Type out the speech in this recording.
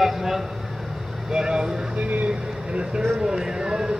Last month, but we were singing in a ceremony, and all of a